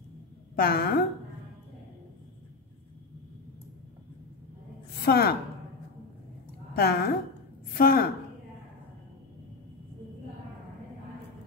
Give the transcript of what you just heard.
ప ఫ ప ఫ.